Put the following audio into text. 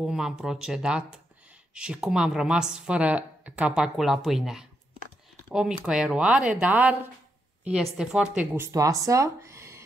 Cum am procedat și cum am rămas fără capacul la pâine. O mică eroare, dar este foarte gustoasă.